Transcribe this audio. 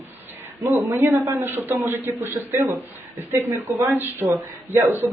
Ну, мені, напевно, що в тому житті пощастило з тих міркувань, що я особисто.